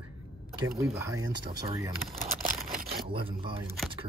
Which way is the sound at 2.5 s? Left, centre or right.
Right.